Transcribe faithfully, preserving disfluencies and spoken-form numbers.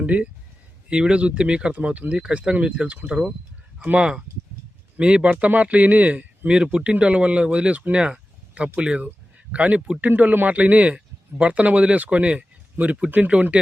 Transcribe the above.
ఈ వీడియో చూస్తే మీకు అర్థమవుతుంది, ఖచ్చితంగా మీరు తెలుసుకుంటారు. అమ్మా, మీ భర్త మాటలు విని మీరు పుట్టింటి వాళ్ళ వల్ల వదిలేసుకున్నా తప్పు లేదు. కానీ పుట్టింటి వాళ్ళ మాటలు విని భర్తను వదిలేసుకొని మీరు పుట్టింట్లో ఉంటే.